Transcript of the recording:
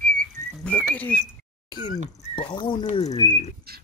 Look at his fucking boner.